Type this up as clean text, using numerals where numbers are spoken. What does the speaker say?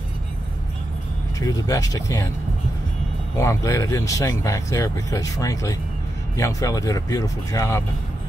Do the best I can. Boy, I'm glad I didn't sing back there because, frankly, the young fella did a beautiful job.